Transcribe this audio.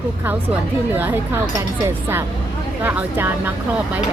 คลุกเคล้าส่วนที่เหลือให้เข้ากันเสร็จสรรพก็เอาจานมาครอบไว้แบบ